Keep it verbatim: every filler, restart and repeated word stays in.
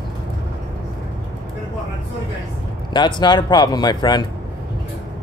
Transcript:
That's not a problem, my friend.